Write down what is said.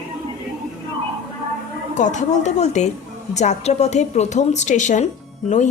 কথা বলতে বলতে যাত্রাপথে প্রথম স্টেশন।